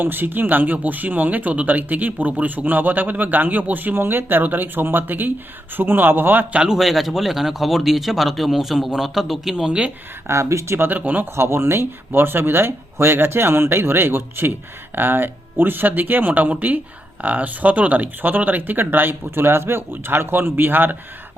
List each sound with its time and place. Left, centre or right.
0.0 s speech: right
6.5 s speech: centre
10.2 s speech: right
10.8 s speech: right
11.3 s speech: right